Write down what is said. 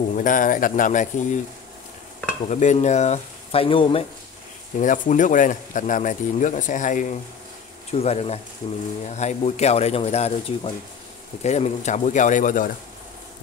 Người ta lại đặt nàm này khi của cái bên phay nhôm ấy thì người ta phun nước vào đây này, đặt nàm này thì nước nó sẽ hay chui vào được này, thì mình hay bôi keo ở đây cho người ta thôi, chứ còn thực tế là mình cũng chả bôi keo ở đây bao giờ đâu.